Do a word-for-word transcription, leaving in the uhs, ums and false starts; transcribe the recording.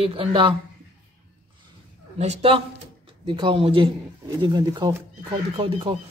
एक अंडा। नश्ता दिखाओ मुझे, ये जगह दिखाओ दिखाओ दिखाओ दिखाओ।